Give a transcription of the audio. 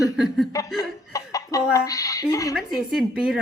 เพราะว่าปีนี้มันสิสิ้นปีแล้ว